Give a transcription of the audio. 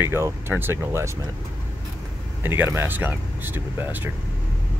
You go. Turn signal last minute. And you got a mask on, you stupid bastard.